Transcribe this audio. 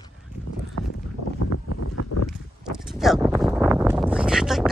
We got like